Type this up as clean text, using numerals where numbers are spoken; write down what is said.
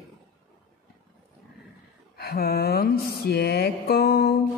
横斜钩。